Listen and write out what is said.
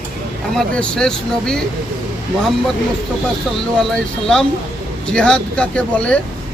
আমাদের শেষ নবী মোহাম্মদ মুস্তফা সাল্লাল্লাহু আলাইহি সাল্লাম জিহাদ কাকে বলে,